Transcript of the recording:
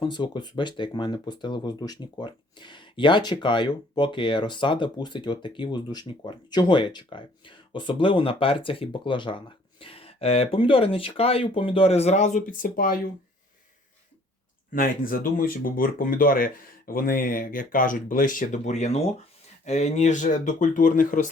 Бачите, як в мене пустили воздушні корні. Я чекаю, поки розсада пустить от такі воздушні корні. Чого я чекаю? Особливо на перцях і баклажанах. Помідори не чекаю, помідори зразу підсипаю. Навіть не задумуючись, бо помідори, вони, як кажуть, ближче до бур'яну, ніж до культурних рослин.